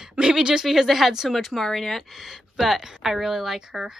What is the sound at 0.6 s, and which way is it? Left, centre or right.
Speech, centre.